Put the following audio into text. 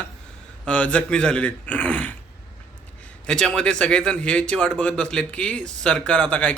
जखमी झालेले आहेत. ह्याच्यामध्ये सगळेजण ह्याची वाट बघत बसलेत की सरकार आता काय.